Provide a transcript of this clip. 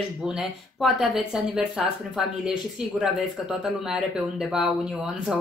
Bune, poate aveți aniversari prin familie și sigur aveți, că toată lumea are pe undeva un Ion sau